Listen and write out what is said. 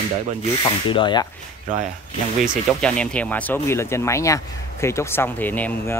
Để bên dưới phần tiêu đề á. Rồi nhân viên sẽ chốt cho anh em theo mã số ghi lên trên máy nha. Khi chốt xong thì anh em.